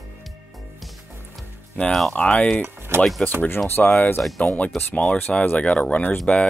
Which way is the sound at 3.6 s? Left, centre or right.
Left.